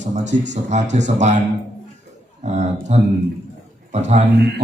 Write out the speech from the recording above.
สมาชิกสภาเทศบาล ท่าน ประธาน